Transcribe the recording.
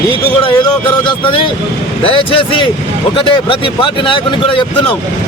నీకు కూడా ఏదో ఒక రోజు వస్తుంది. దయచేసి ఒకటే ప్రతి పార్టీ నాయకునికి కూడా చెప్తున్నాం.